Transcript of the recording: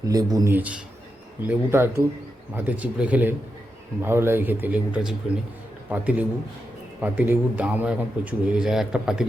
লেবু নিয়েছি। লেবুটা একটু ভাতে চিপড়ে খেলে ভালো লাগে খেতে। লেবুটা চিপড়ে নিই। পাতি লেবু, পাতি লেবুর দামও এখন প্রচুর হয়ে গেছে। আর একটা পাতি।